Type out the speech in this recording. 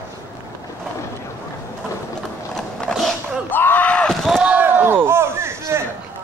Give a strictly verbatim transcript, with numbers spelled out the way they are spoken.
Oh.